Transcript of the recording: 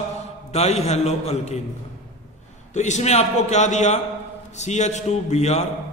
Dihalo alkane का। तो इसमें आपको क्या दिया, CH2Br।